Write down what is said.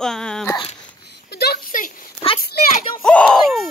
But don't say. Actually, I don't. Oh!